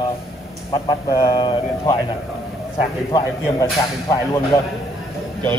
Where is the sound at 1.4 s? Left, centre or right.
Centre.